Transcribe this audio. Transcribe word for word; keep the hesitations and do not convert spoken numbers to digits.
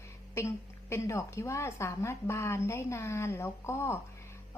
เป็นเป็นดอกที่ว่าสามารถบานได้นานแล้วก็